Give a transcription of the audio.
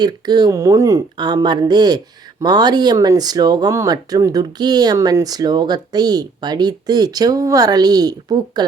முன் அமர்ந்து மாரியம்மன் ஸ்லோகம் மற்றும் துர்க்கையம்மன் ஸ்லோகத்தை படித்து செவ்வரளி பூக்கள்.